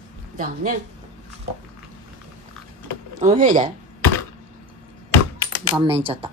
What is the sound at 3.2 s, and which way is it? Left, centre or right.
Speech, centre.